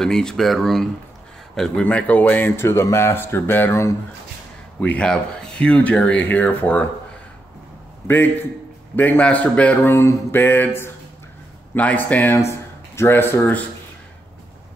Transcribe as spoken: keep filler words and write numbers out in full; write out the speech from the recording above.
In each bedroom. As we make our way into the master bedroom, we have huge area here for big, big master bedroom, beds, nightstands, dressers.